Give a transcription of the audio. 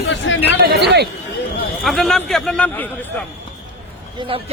আপনার নাম কি? আপনার নাম কি?